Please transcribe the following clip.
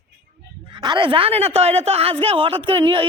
আরে জানে না তো, এটা তো আজকে হঠাৎ করে নিয়ে।